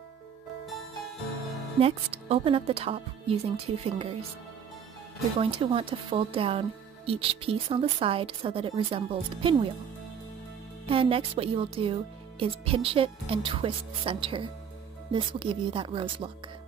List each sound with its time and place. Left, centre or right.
1.8 s speech: right
5.4 s speech: right
10.9 s speech: right